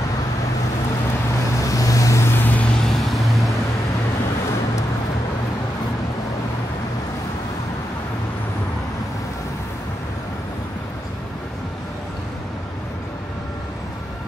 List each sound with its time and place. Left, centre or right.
1.6 s vehicle: left
2.3 s vehicle: left
2.8 s vehicle: centre